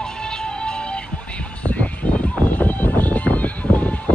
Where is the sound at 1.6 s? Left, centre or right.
Left.